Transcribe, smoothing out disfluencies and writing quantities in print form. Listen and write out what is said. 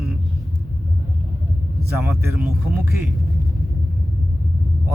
জামাতের মুখোমুখি।